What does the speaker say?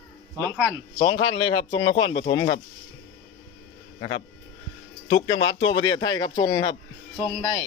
สองคัน สองคันเลยครับส่งนครปฐมครับ นะครับ ทุกจังหวัดทั่วประเทศไทยครับส่งครับ ส่งได้